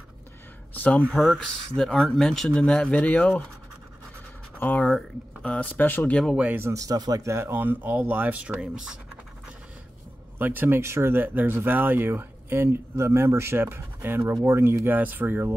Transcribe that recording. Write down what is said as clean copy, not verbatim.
Some perks that aren't mentioned in that video are special giveaways and stuff like that on all live streams. I like to make sure that there's value in the membership and rewarding you guys for your